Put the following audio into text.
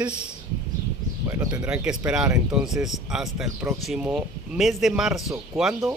Bueno, tendrán que esperar entonces hasta el próximo mes de marzo, cuando